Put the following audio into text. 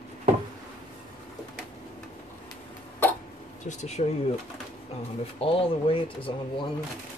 Just to show you, if all the weight is on one